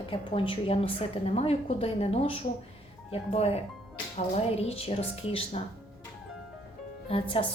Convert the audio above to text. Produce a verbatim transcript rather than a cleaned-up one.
Таке пончо я носити не маю куди, не ношу, якби, але річ розкішна. Ця.